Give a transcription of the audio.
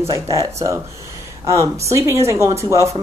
Like that. So sleeping isn't going too well for